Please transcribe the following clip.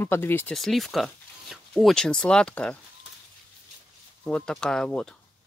По 200 сливка. Очень сладкая. Вот такая вот.